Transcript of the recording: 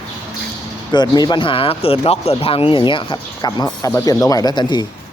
เกิดมีปัญหาเกิดน็อกเกิดพังอย่างเงี้ยครับกลับมาเปลี่ยนตัวใหม่ได้ทันที